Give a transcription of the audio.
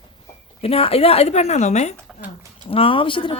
പിന്നെ ഇത് പെണ്ണാന്നോ അമ്മേ? ആവശ്യത്തിന്.